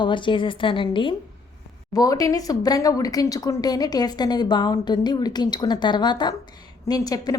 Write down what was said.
Cover చేసేస్తానండి. బోటిని శుభ్రంగా ఉడికించుకుంటేనే taste అనేది బాగుంటుంది. ఉడికించుకున్న తర్వాత నేను చెప్పిన